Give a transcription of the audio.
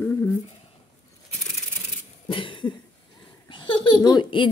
Угу. Ну и.